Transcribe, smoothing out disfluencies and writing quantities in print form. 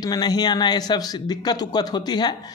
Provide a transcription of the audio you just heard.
में नहीं आना, ये सब दिक्कत उक्कत होती है।